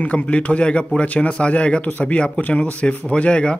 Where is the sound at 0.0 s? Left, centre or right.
Left.